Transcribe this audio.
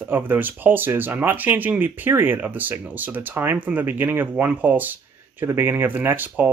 of those pulses. I'm not changing the period of the signals, so the time from the beginning of one pulse to the beginning of the next pulse.